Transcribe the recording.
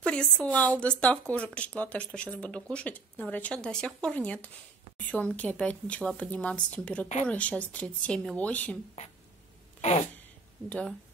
Прислал, доставка уже пришла, так что сейчас буду кушать. На врача до сих пор нет. У Сёмки опять начала подниматься температура, сейчас 37,8. Да.